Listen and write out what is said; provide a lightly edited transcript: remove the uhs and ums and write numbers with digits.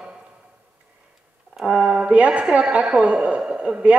Viackrát ako